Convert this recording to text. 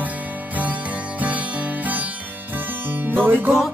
Новый год.